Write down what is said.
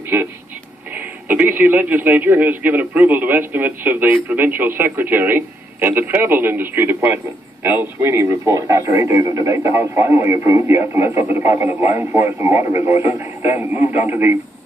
Exists. The BC Legislature has given approval to estimates of the Provincial Secretary and the Travel Industry Department. Al Sweeney reports. After 8 days of debate, the House finally approved the estimates of the Department of Land, Forest and Water Resources, then moved on to the